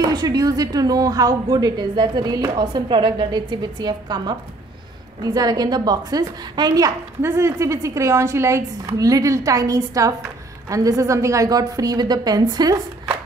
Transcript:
You should use it to know how good it is. That's a really awesome product that ItsyBitsy have come up. These are again the boxes. And yeah, this is ItsyBitsy crayon. She likes little tiny stuff. And this is something I got free with the pencils.